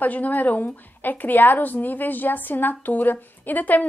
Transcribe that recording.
De número 1 é criar os níveis de assinatura e determinar